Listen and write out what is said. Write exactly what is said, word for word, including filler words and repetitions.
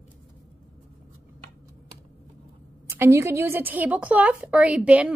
And you could use a tablecloth or a bin.